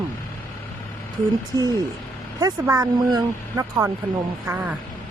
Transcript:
พื้นที่เทศบาลเมืองนครพนมค่ะ